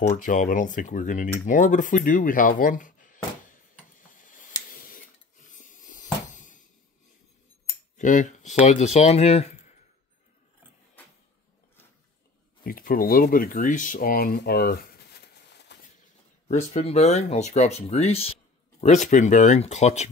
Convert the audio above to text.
Port job. I don't think we're going to need more, but if we do, we have one. Okay, slide this on here. Need to put a little bit of grease on our wrist pin bearing. I'll just grab some grease. Wrist pin bearing, clutch.